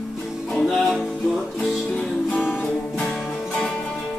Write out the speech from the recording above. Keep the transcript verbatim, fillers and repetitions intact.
On that buckskin.